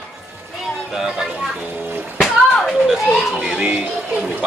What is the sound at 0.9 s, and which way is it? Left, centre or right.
Speech, centre.